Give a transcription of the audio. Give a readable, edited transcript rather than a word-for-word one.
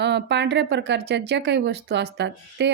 पांढऱ्या प्रकारच्या ज्या काही वस्तू असतात ते.